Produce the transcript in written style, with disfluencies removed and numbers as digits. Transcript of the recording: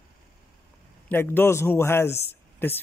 Like those who has this.